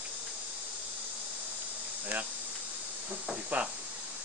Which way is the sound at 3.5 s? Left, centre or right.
Right.